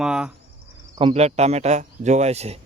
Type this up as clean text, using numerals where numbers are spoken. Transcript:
Complete ટામેટા જોવાય છે.